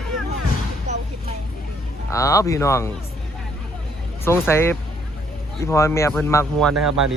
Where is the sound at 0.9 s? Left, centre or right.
Right.